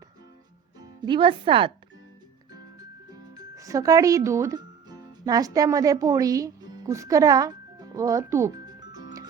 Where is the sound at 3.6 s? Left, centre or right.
Centre.